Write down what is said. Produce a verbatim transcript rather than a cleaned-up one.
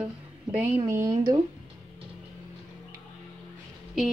Bem lindo.